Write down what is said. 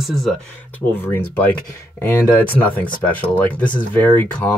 This is it's Wolverine's bike, and it's nothing special. Like, this is very common.